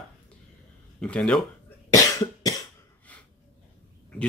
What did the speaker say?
Entendeu?